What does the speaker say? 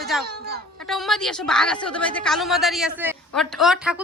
যাও একটা উম্মা দিয়ে এসো, বাঘ আছে ওদের বাড়িতে, কালো মাদারি আছে। ও ঠাকুর।